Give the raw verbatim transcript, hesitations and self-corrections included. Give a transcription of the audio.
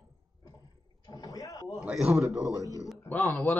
Like, open the door like this. Well, I don't know what.